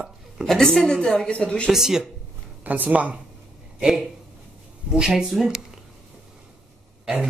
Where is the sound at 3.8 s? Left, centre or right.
Centre.